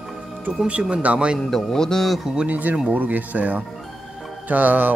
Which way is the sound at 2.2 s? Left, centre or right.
Centre.